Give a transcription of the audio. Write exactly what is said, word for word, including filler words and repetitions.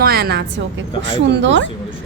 নয় আনা আছে, ওকে, খুব সুন্দর।